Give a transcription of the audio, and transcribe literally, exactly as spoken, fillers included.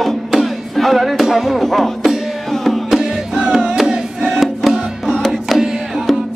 啊，来你参与吼。